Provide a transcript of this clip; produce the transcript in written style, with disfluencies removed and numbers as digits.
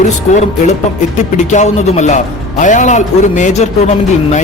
ഒരു സ്കോറും എളുപ്പം എത്തിപ്പിടിക്കാവുന്നതുമല്ല. അയാളാൽ ഒരു മേജർ ടൂർണമെന്റിൽ.